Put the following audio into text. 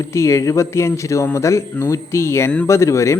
175 രൂപ മുതൽ 180 രൂപ വരെയും.